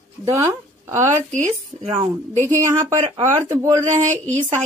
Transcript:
The earth is round. देखिए यहाँ पर अर्थ बोल रहे हैं, ई।